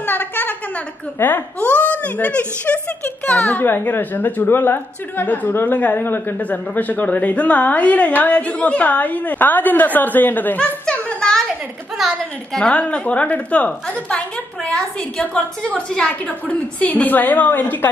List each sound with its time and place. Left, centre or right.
0.0 s a sound: left
1.2 s a woman's voice: left
10.6 s a child's voice: centre
12.0 s a woman's voice: centre
12.5 s a woman's voice: centre